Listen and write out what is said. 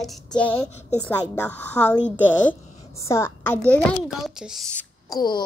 Today is like the holiday, so I didn't go to school.